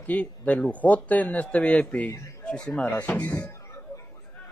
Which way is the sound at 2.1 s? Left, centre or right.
Left.